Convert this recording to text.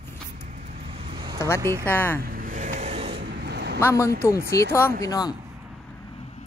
สวัสดีค่ะ มาเมืองทุ่งสีทองพี่น้อง